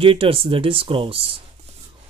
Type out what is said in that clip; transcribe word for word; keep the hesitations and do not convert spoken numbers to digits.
Irrigators, that is crows.